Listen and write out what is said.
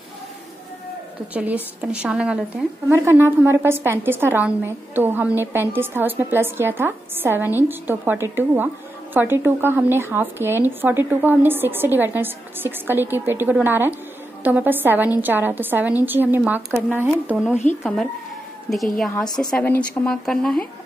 तो चलिए इस पर निशान लगा लेते हैं। कमर का नाप हमारे पास 35 था राउंड में, तो हमने 35 था उसमें प्लस किया था 7 इंच, तो 42 हुआ। 42 का हमने हाफ किया, यानी 42 को हमने 6 से डिवाइड करना, 6 कली की पेटीकोट बना रहे हैं तो हमारे पास 7 इंच आ रहा है, तो 7 इंच ही हमने मार्क करना है दोनों ही कमर। देखिए यहाँ से 7 इंच का मार्क करना है।